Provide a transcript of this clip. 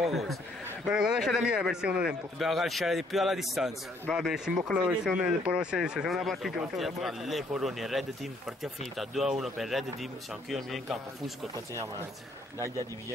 Cosa. Bene, cosa c'è da migliorare per il secondo tempo? Dobbiamo calciare di più alla distanza. Va bene, si imbocca la versione del Polo Senso, seconda partita tra Leporoni e Red Team, partita finita 2-1 per Red Team, siamo qui in campo, Fusco e consegniamo la medaglia di migliore.